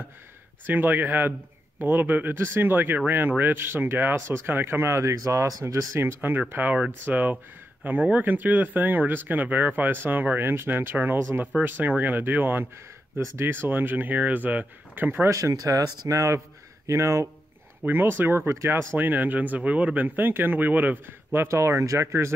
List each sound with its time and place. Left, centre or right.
0.7 s speech: right
5.5 s speech: right
5.9 s speech: right
6.5 s speech: right
13.1 s speech: right
13.7 s speech: right
15.2 s speech: right
17.8 s speech: right
18.5 s speech: right
18.9 s speech: right
21.5 s speech: right